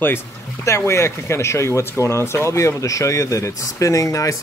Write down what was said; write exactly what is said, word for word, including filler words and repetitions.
Place. But that way I can kind of show you what's going on. So I'll be able to show you that it's spinning nice.